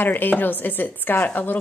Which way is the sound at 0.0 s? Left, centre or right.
Left.